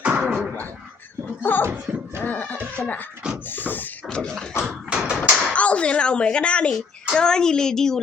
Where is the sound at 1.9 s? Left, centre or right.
Centre.